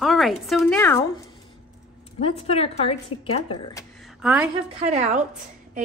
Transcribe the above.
All right, so now let's put our card together. I have cut out